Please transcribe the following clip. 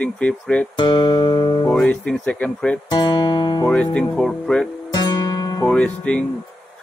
String fifth fret, 4 string second fret, 4 string fourth fret, 4 string.